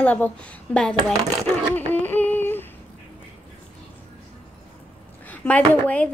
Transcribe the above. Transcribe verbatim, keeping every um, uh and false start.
Level, by the way. By the way,